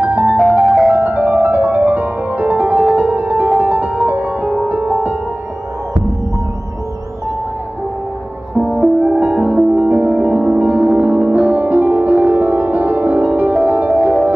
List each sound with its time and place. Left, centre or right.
0.0 s music: right
0.7 s music: centre
0.9 s music: right
8.7 s music: centre
9.2 s music: right
9.8 s music: right